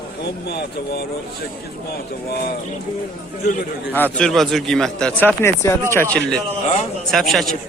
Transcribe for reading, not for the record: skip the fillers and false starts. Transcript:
10 manatı var, 18 manatı var. Cürbəcür. Hə, cürbəcür qiymətlər. Çəp neçədir kəkilli? Ha? Çəp şəkil.